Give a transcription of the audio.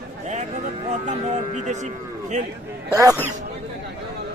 এক হাজার বদনা নর বিদেশি খেল।